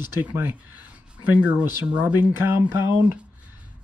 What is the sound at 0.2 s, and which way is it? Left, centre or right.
Speech, right.